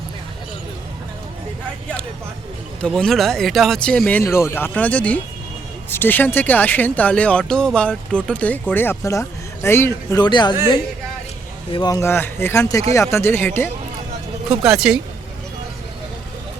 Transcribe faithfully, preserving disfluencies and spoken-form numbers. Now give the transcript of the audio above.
তো বন্ধুরা, এটা হচ্ছে মেন রোড। আপনারা যদি স্টেশন থেকে আসেন তাহলে অটো বা টোটোতে করে আপনারা এই রোডে আসবেন এবং এখান থেকেই আপনাদের হেঁটে খুব কাছেই।